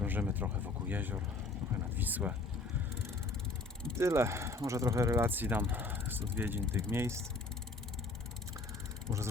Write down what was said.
Krążymy trochę wokół jezior, trochę nad Wisłę. I tyle. Może trochę relacji dam z odwiedzin tych miejsc. Może.